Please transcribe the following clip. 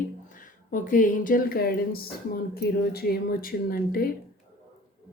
Okay, Angel guidance మనకి ఈరోజు ఏమొచ్చిందంటే,